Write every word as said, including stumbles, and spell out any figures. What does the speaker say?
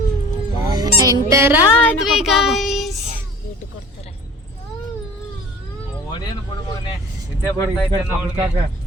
Enter ಆದ್ವಿ guys. ಒಡೇನು ಕೊಡು ಮಗನೇ, ನಿದ್ದೆ ಬರ್ತಾ ಐತೆ.